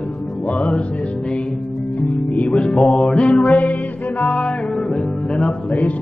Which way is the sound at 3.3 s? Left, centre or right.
Centre.